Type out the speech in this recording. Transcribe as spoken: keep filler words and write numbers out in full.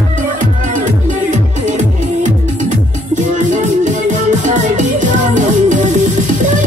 (no speech)